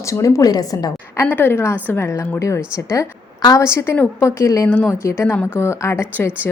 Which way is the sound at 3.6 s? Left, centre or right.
Left.